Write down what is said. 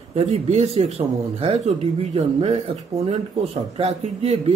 यदि बेस एक समान है तो डिवीजन में एक्सपोनेंट को सब्ट्रैक्ट कीजिए।